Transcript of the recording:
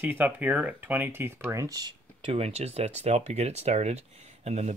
Teeth up here at 20 teeth per inch, 2 inches. That's to help you get it started. And then the